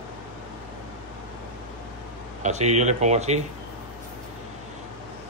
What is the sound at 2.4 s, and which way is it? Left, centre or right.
Speech, centre.